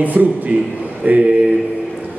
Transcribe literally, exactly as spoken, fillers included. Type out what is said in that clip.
I frutti. Eh,